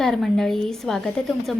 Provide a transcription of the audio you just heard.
नमस्कार मंडळी, स्वागत आहे तुमचं.